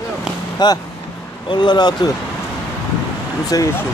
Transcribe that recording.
Ha, oralara atıyor. Kimse geçiyor.